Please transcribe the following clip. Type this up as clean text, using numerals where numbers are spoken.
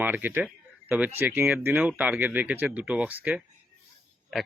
মার্কেটে। তবে চেকিংয়ের দিনেও টার্গেট রেখেছে দুটো বক্সকে।